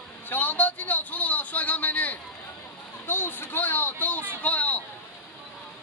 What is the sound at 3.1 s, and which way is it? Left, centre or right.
Speech, left.